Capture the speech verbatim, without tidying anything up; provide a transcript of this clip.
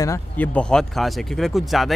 है ना, ये बहुत खास है क्योंकि कुछ ज़्यादा।